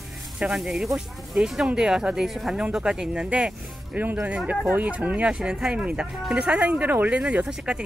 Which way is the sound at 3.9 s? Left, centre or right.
Right.